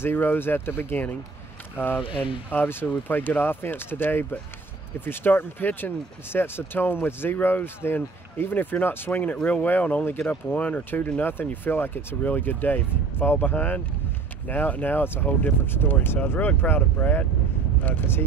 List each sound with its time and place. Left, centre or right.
0.0 s speech: left
2.2 s speech: left
9.2 s speech: left
17.0 s speech: left
17.8 s speech: left